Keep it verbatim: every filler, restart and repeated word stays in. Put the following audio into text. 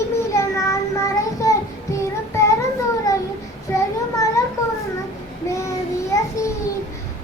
நான் மறைசேர் திருப்பெருந்துறையில் செழுமலர் குருந்தம் மேவிய சீர்.